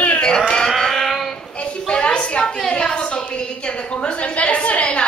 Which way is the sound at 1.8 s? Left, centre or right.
Left.